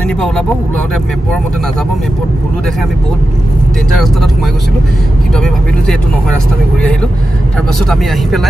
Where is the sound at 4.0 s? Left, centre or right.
Centre.